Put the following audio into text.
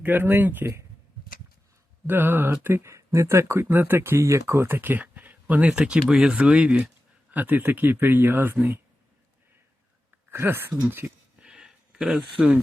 Гарненький. Да, ти не такий, як котики. Вони такі боязливі, а ти такий приязний. Красунчик. Красунчик.